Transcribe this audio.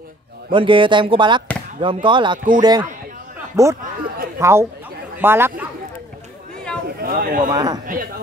Bên kia tem của Ba Lắc gồm có là Cu Đen, Bút, Hậu, Ba Lắc.